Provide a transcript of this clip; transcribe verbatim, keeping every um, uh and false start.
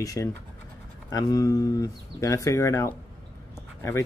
I'm gonna figure it out. Every